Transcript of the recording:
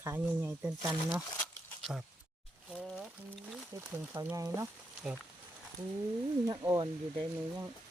ขาใหญ่ๆ ตันๆ เนาะ ครับ เออ เห็ดเผิ้งเขาใหญ่เนาะ ครับ โอ้ย ยังอ่อนอยู่ได้นี่ ยัง